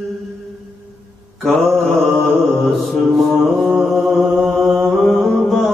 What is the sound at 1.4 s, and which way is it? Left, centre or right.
Mantra, centre.